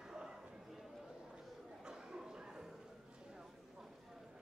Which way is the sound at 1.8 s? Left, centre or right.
Right.